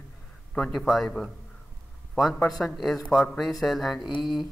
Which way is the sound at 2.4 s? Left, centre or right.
Centre.